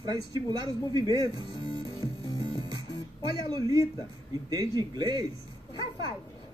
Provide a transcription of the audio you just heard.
Para estimular os movimentos. Olha a Lolita, entende inglês? High five.